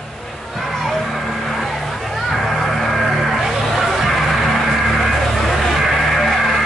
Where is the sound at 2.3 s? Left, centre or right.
Centre.